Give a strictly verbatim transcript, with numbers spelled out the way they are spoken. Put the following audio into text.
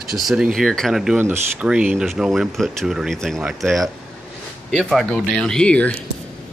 Just sitting here kind of doing the screen. There's no input to it or anything like that. If I go down here,